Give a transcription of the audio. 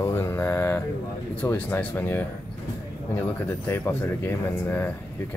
And it's always nice when you look at the tape after the game and you can.